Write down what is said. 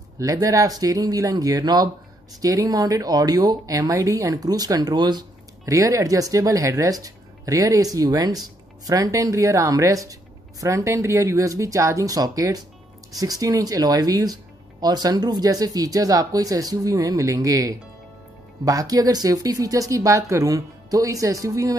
Leather wrap steering wheel and gear knob, steering mounted audio, MID and cruise controls, rear adjustable headrest, rear AC vents, front and rear armrest, front and rear USB charging sockets, 16-inch alloy wheels और sunroof जैसे features आपको इस SUV में मिलेंगे। बाकी अगर safety features की बात करूं तो इस SUV में